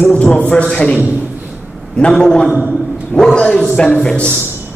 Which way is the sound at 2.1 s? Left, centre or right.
Centre.